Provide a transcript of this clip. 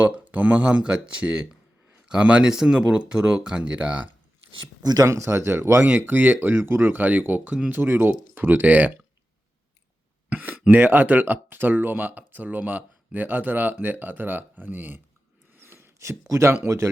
도망함 같이 가만히 성읍으로 들어가니라. 19장 4절 왕이 그의 얼굴을 가리고 큰 소리로 부르되 내 아들 압살롬아 압살롬아 내 아들아 내 아들아 하니. 19장 5절.